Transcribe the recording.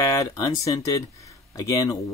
Unscented. Again,